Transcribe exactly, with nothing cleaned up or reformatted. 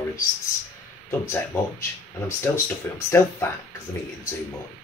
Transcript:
Tourists. Don't take much, and I'm still stuffy, I'm still fat because I'm eating too much.